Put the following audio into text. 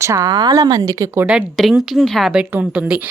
చాలామందికి కూడా drinking habit ఉంటుంది.